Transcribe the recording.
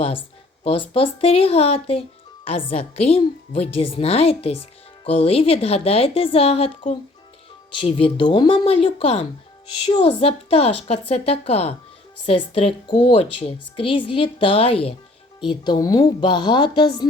Вас поспостерігати, а за ким ви дізнаєтесь, коли відгадаєте загадку. Чи відомо малюкам, що за пташка це така? Все стрекоче, скрізь літає і тому багато знає.